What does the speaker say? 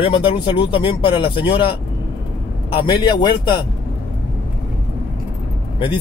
Voy a mandar un saludo también para la señora Amelia Huerta. Me dice.